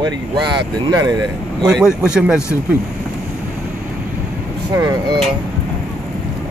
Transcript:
What he robbed and none of that. Like, What's your message to the people? I'm saying,